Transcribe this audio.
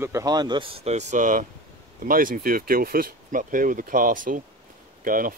Look behind us, there's an amazing view of Guildford from up here with the castle going off.